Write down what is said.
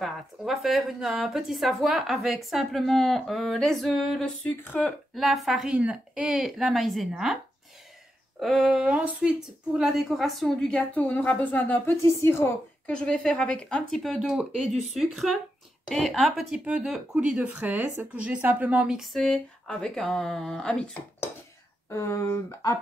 Pâte. On va faire un petit savoie avec simplement les œufs, le sucre, la farine et la maïzena. Ensuite, pour la décoration du gâteau, on aura besoin d'un petit sirop que je vais faire avec un petit peu d'eau et du sucre et un petit peu de coulis de fraises que j'ai simplement mixé avec un mixou.